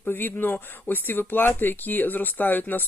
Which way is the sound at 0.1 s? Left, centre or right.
Left.